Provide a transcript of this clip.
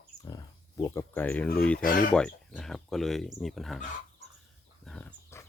บวกกับไก่ลุยแถวนี้บ่อยนะครับ ก็เลยมีปัญหา นะฮะ